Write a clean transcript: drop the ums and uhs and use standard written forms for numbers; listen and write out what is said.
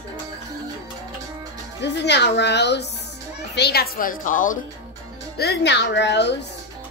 This is now Rose. I think that's what it's called. This is now Rose.